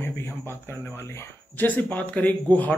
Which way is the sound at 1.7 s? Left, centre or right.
Left.